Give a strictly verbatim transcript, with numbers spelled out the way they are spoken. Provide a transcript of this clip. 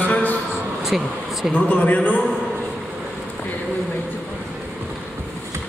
Sí, sí. No, todavía no.